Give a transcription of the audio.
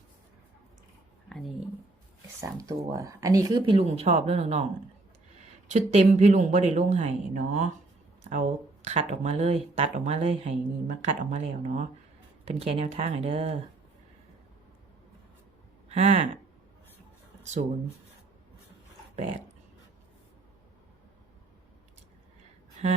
อันนี้สามตัว อันนี้คือพี่ลุงชอบเด้อน้องๆ ชุดเต็มพี่ลุงบ่ได้ลงให้เนาะ เอาคัดออกมาเลย ตัดออกมาเลย ให้นี่มาคัดออกมาแล้วเนาะ เป็นแค่แนวทางให้เด้อ 508